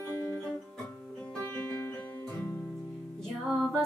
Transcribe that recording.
Jag var